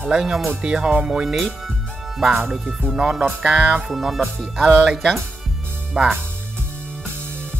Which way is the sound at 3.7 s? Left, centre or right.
Centre.